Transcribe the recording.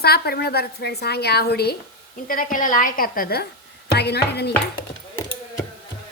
ಹೊಸ ಪರಿಮಳ ಬರುತ್ತೆ ಫ್ರೆಂಡ್ಸ್. ಹಾಗೆ ಆ ಹುಡಿ ಇಂಥದಕ್ಕೆಲ್ಲ ಲಾಯಕ್ ಆಗ್ತದೆ. ಹಾಗೆ ನೋಡಿ, ಇದನ್ನೀಗ.